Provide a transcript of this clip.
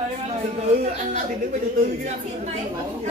Từ từ, ăn thì đứng từ từ chứ.